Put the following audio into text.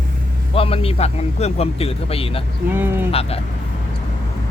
เพราะมันมีผักมันเพิ่มความจืดเข้าไปอีกนะ ผักอ่ะ